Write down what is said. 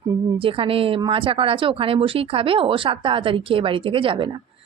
যেখানে মাচা করা আছে ওখানে বসেই খাবে, ও সাত তাড়াতাড়ি খেয়ে বাড়ি থেকে যাবে না।